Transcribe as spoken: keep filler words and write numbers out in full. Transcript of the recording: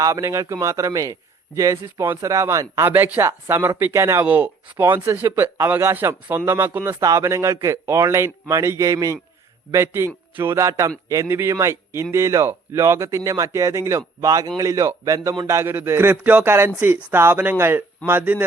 സ്ഥാപനങ്ങൾക്ക് മാത്രമേ ജേഴ്സി സ്പോൺസറാവാൻ അപേക്ഷ സമർപ്പിക്കാനാവൂ. സ്പോൺസർഷിപ്പ് അവകാശം സ്വന്തമാക്കുന്ന സ്ഥാപനങ്ങൾക്ക് ഓൺലൈൻ മണി ഗെയിമിംഗ്, ബെറ്റിംഗ്, ചൂതാട്ടം എന്നിവയുമായി ഇന്ത്യയിലോ ലോകത്തിന്റെ മറ്റേതെങ്കിലും ഭാഗങ്ങളിലോ ബന്ധമുണ്ടാകരുത്. ക്രിപ്റ്റോ കറൻസി സ്ഥാപനങ്ങൾ, മദ്യ.